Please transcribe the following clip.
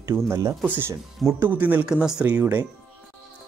ഏറ്റവും നല്ല പൊസിഷൻ. മുട്ടുകുത്തി നിൽക്കുന്ന സ്ത്രീയുടെ